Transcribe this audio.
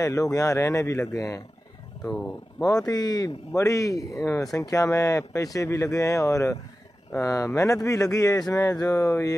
लोग यहाँ रहने भी लग गए हैं। तो बहुत ही बड़ी संख्या में पैसे भी लगे हैं और मेहनत भी लगी है इसमें। जो ये।